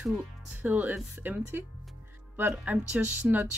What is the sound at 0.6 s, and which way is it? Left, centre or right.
Speech, right.